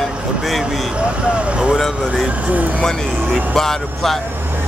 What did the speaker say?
A baby or whatever, they pool money, they buy the plot.